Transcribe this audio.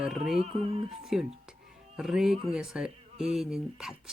Regung fühlt. Regung에서 e는.